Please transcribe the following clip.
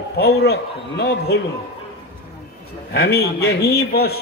पौरख नभोलौँ। हामी यहीँ बस।